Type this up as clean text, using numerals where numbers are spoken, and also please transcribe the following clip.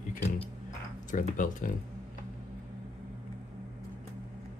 You can thread the belt in.